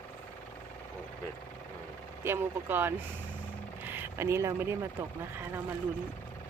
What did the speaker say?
โอ้เบ็ด เตรียมอุปกรณ์ วันนี้เราไม่ได้มาตกนะคะ เรามาลุ้น